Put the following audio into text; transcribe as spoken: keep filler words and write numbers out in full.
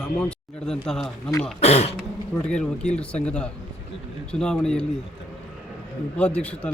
Amount ನಡೆದಂತಹ ನಮ್ಮ ಕೊರಟಗೆರೆ ವಕೀಲರ ಸಂಘದ ಚುನಾವಣೆಯಲ್ಲಿ ಉಪಾಧ್ಯಕ್ಷ ಸ್ಥಾನ.